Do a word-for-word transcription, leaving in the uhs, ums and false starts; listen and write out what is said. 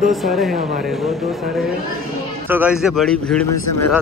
दो सर हैं हमारे, वो दो सर हैं। तो गाइस ये बड़ी भीड़ में से मेरा।